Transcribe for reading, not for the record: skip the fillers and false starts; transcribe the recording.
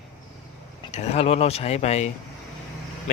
แต่ถ้ารถเราใช้ไป